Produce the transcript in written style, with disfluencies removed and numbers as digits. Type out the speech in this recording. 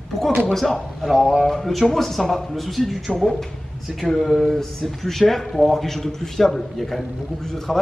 Pourquoi compresseur? Alors le turbo c'est sympa. Le souci du turbo, c'est que c'est plus cher pour avoir quelque chose de plus fiable. Il y a quand même beaucoup plus de travail.